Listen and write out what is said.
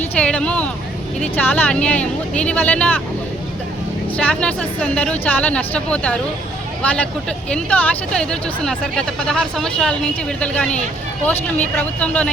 చేయడము ఇది చాలా అన్యాయము. దీని వలన స్టాఫ్ నర్సెస్ అందరూ చాలా నష్టపోతారు. వాళ్ళ ఎంతో ఆశతో ఎదురు చూస్తున్నారు సార్. గత 16 సంవత్సరాల నుంచి విడుదల కానీ పోస్టులు మీ ప్రభుత్వంలో.